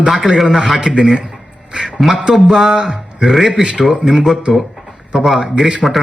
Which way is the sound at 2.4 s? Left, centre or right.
Centre.